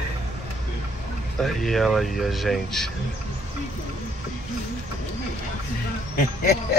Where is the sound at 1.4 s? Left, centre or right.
Centre.